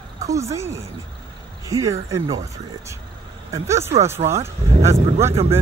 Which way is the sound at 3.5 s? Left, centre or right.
Centre.